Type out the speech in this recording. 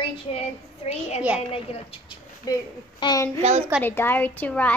Three chance, three, and then they get a boom. And Bella's got a diary to write.